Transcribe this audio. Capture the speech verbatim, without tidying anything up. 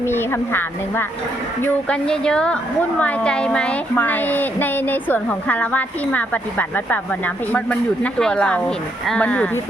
มีคำถามหนึ่งว่า อยู่กันเยอะๆวุ่นวายใจไหม ไม่ ในในในส่วนของคารวะที่มาปฏิบัติวัดป่าบ่อน้ำพระอินทร์ มันมันอยู่ที่ตัวเรา ให้ความเห็น มันอยู่ที่